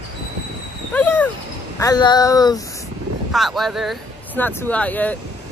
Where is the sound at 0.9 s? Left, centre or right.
Centre.